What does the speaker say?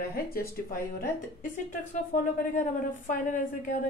रहा है, जस्टिफाई हो रहा है। तो इसी ट्रिक्स को फॉलो करेंगे और हमारा फाइनल आंसर क्या होना।